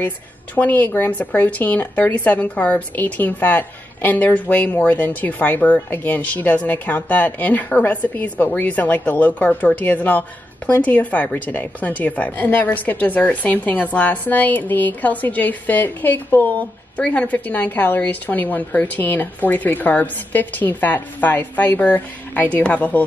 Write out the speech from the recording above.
28 grams of protein, 37 carbs, 18 fat, and there's way more than 2 fiber. Again, she doesn't account that in her recipes, but we're using like the low carb tortillas and all. Plenty of fiber today, plenty of fiber. And never skip dessert, same thing as last night. The Kelsey J Fit Cake Bowl, 359 calories, 21 protein, 43 carbs, 15 fat, 5 fiber. I do have a whole